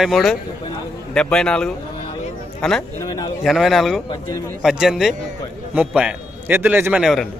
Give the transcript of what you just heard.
3 74 అన్న 84 18 30. ఎద్దుల యజమాని ఎవరండి?